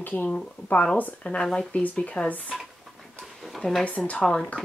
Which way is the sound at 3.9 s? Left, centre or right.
Left.